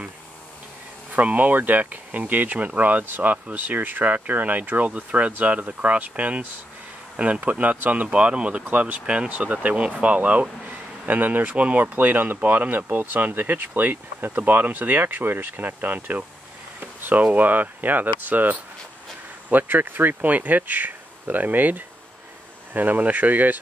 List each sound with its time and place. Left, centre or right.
1.1 s speech: right
8.1 s speech: centre
8.6 s speech: right
9.0 s speech: right